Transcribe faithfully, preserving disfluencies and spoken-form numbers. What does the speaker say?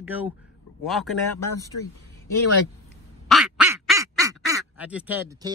Go walking out by the street. Anyway, I just had to tell.